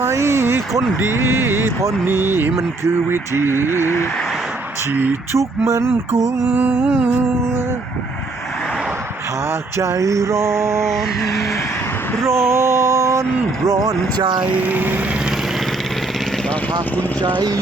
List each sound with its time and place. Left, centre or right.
0.0 s speech: right
0.7 s speech: centre
0.9 s speech: right
3.8 s a sound: left
5.3 s a sound: right
6.1 s mantra: centre
6.5 s speech: right
9.8 s a sound: right
12.5 s mantra: right
13.7 s speech: right
14.4 s speech: right